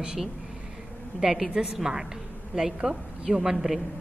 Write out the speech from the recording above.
Machine that is a smart like a human brain.